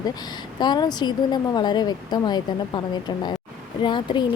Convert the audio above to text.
കാരണം ശ്രീതുവിന്റെ അമ്മ വളരെ വ്യക്തമായി തന്നെ പറഞ്ഞിട്ടുണ്ടായിരുന്നു, രാത്രി ഇനി